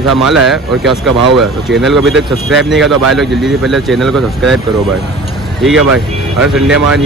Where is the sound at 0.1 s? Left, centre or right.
Centre.